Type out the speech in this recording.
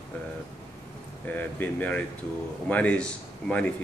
Been married to Omani.